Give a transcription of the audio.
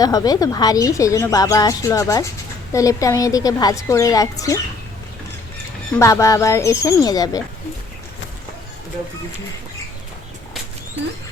হবে, তো ভারী, সেই জন্য বাবা আসলো আবার। তো লেপটা আমি এদিকে ভাঁজ করে রাখছি, বাবা আবার এসে নিয়ে যাবে।